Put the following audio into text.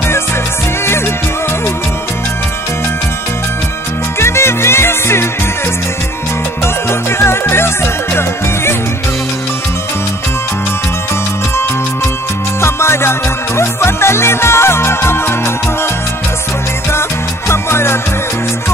Necesito. Qué difícil mi destino, dos mujeres un camino. Amar a uno, fatalidad, amar a dos, casualidad, amar a tres.